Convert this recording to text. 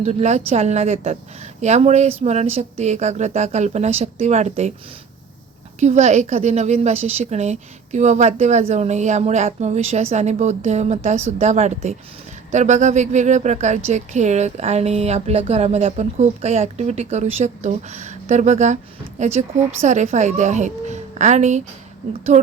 मेंदूला चालना देतात. यामुळे स्मरणशक्ती, एकाग्रता, कल्पनाशक्ती वाढते किंवा एखादी नवीन भाषा शिकणे किंवा वाद्य वाजवणे यामुळे आत्मविश्वास आणि बुद्धिमत्तासुद्धा वाढते. तर बघा, वेगवेगळ्या प्रकारचे खेळ आणि आपल्या घरामध्ये आपण खूप काही ॲक्टिव्हिटी करू शकतो. तर बघा, याचे खूप सारे फायदे आहेत आणि.